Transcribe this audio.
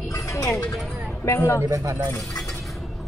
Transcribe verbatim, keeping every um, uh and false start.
นี่ไง แบงค์ นี่อันนี้แบงค์พันได้นี่